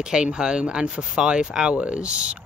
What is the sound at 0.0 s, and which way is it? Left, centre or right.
Speech, centre.